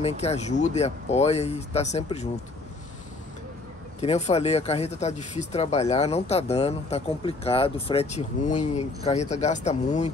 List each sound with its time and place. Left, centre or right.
0.0 s speech: centre
4.0 s speech: centre